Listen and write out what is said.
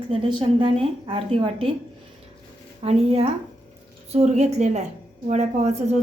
घेतलेले शेंगदाणे अर्धी वाटी आणि या चूर घेतलेला आहे वडापावाचा जो.